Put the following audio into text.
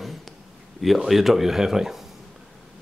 Your eardrop you have, right?